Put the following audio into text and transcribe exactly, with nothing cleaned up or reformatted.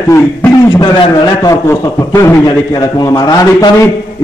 Bilincsbe verve, letartóztatva, törvény elé kellett volna már állítani.